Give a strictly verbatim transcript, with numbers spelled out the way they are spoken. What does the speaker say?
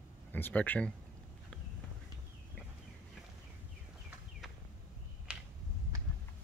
Inspection.